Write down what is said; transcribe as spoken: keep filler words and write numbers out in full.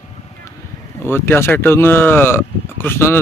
व त्या साईडून कृष्णा.